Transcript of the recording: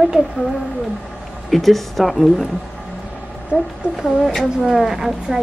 Like a color of It just stopped moving. It's like the color of our outside.